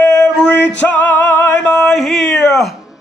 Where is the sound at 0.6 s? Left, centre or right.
Centre.